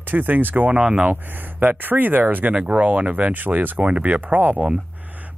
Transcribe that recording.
Two things going on though. That tree there is going to grow and eventually it's going to be a problem.